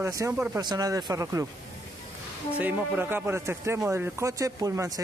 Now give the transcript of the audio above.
Por personal del Ferroclub. Seguimos por acá, por este extremo del coche, Pullman.